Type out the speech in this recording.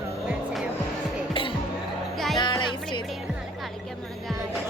നാളെ ഈ സ്റ്റേജ്. കളിക്കാൻ പോണ.